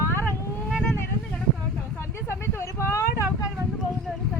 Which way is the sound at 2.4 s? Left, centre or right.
Left.